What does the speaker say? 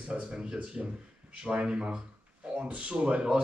Das heißt, wenn ich jetzt hier ein Schweini mache und so weit raus.